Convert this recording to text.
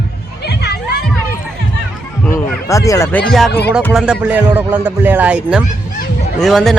பார்த்தீங்களா, பெரியாக்கள் கூட குழந்தை பிள்ளைகளோட குழந்தை பிள்ளைகள் ஆயிட்டோம். இது வந்து.